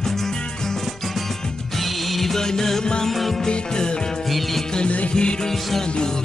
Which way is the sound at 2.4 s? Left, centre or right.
Centre.